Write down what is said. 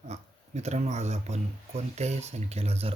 मित्रांनो, आज आपण कोणत्याही संख्येला जर